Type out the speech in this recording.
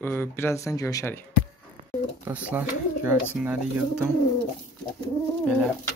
Birazdan görüşərik. Dostlar, göyərçinləri yığdım. Belə.